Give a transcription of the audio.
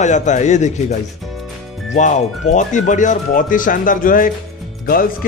आ जाता है। ये देखिए गाइस, वाओ, बहुत ही बढ़िया और बहुत ही शानदार जो है एक गर्ल्स के।